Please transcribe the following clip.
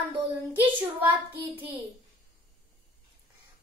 आंदोलन की शुरुआत की थी।